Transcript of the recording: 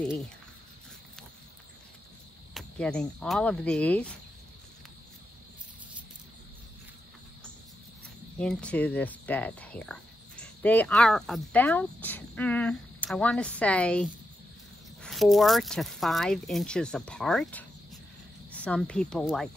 Be getting all of these into this bed here. They are about, I want to say 4 to 5 inches apart. Some people like